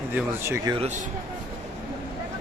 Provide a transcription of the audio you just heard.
Videomuzu çekiyoruz.